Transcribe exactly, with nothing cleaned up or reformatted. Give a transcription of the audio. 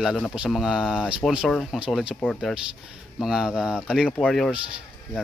Lalo na po sa mga sponsor, mga solid supporters, mga uh, Kalingap Warriors. Yan.